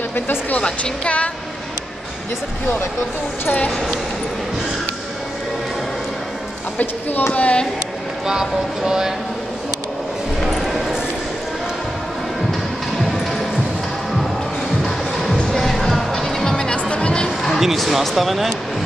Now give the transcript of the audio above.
15-kilová činka, 10-kilové kotúče a 5-kilové, 2,5-kilové. Hodiny máme nastavené? Hodiny sú nastavené.